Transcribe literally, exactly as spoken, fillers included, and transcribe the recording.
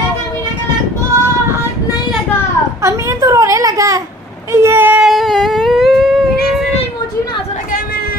मीना का लग बहुत नहीं लगा। अमीन तो रोने लगा है। ये। मैंने ऐसे नहीं इमोजी बना।